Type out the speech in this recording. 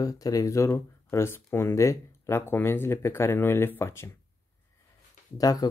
Televizorul răspunde la comenzile pe care noi le facem. Dacă